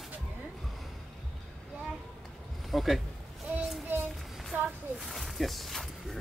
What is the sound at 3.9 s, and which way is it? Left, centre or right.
Child singing, right.